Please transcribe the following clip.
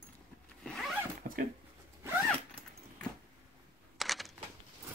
That's good.